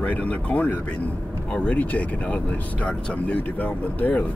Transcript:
Right on the corner, they've been already taken out, and they started some new development there.